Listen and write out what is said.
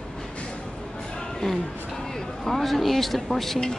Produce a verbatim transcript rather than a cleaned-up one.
En gewoon zijn eerste portie.